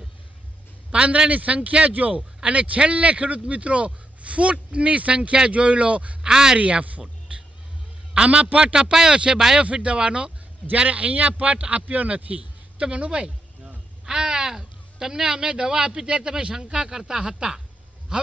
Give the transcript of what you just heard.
પાંદડાની સંખ્યા જો અને છેલ્લે ખેડૂત મિત્રો ફૂટની સંખ્યા જોઈ લો. આ રહ્યા ફૂટ. આમાં પટ અપાયો છે બાયોફિટ દવાનો, જ્યારે અહીંયા પટ આપ્યો નથી. તો મનુભાઈ, આ તમને અમે દવા આપી ત્યારે તમે શંકા કરતા હતા.